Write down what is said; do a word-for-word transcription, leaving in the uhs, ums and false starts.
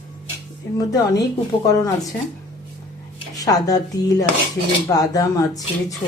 এর মধ্যে অনেক উপকরণ আছে, সাদা তিল আছে, বাদাম আছে।